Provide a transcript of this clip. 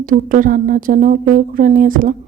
দুটো রান্নার জন্য বের করে নিয়েছিলাম।